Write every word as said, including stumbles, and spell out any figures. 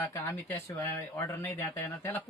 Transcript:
का आम्ही त्याशिवाय ऑर्डर नाही देता येणार त्याला.